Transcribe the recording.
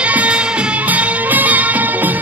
(no speech)